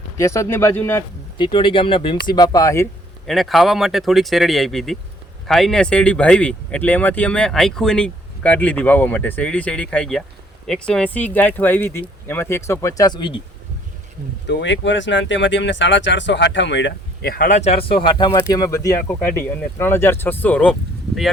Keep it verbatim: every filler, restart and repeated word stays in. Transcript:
કેશોદની બાજુના ટીટોડી ગામના ભીમસી બાપા આહિર, એણે ખાવા માટે થોડીક શેરડી આપી હતી. ખાઈને શેરડી ભાવી એટલે એમાંથી અમે આંખું એની કાઢી લીધી વાવવા માટે. શેરડી શેરડી ખાઈ ગયા. એકસો એંસી ગાંઠ વાવી હતી, એમાંથી એકસો પચાસ ઉગી. તો એક વર્ષના અંતે એમાંથી અમને સાડા ચારસો હાઠા મળ્યા. એ સાડા ચારસો હાઠામાંથી અમે બધી આંખો કાઢી અને ત્રણ હજાર છસો રોપ તૈયાર.